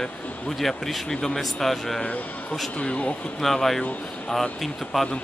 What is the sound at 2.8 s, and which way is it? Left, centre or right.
Speech, left.